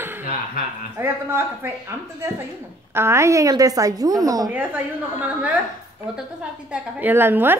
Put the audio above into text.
Ajá. Había tomado café antes de desayuno. Ay, en el desayuno. Cuando comía desayuno como a las 9, otra tacita de café. ¿Y el almuerzo?